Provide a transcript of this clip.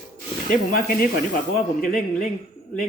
เจ๊ผมว่าแค่นี้ก่อนดีกว่าเพราะว่าผมจะเร่งเร่งเร่ง